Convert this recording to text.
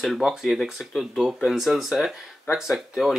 Box ये देख सकते हो, दो पेंसिल्स है, रख सकते हो। और